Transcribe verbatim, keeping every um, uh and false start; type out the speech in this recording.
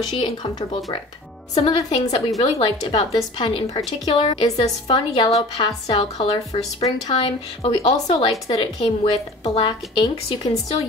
And comfortable grip. Some of the things that we really liked about this pen in particular is this fun yellow pastel color for springtime, but we also liked that it came with black ink, so you can still